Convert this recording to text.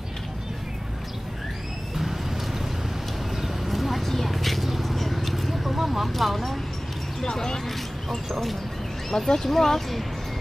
Mà tôi chỉ mua.